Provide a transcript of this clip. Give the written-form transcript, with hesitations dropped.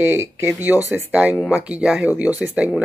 Que Dios está en un maquillaje o Dios está en una